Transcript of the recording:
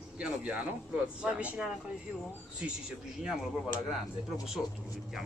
Piano piano lo alziamo. Vuoi avvicinare ancora di più? Sì, avviciniamolo proprio alla grande, proprio sotto lo mettiamo.